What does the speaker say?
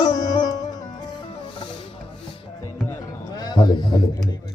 Hello hello.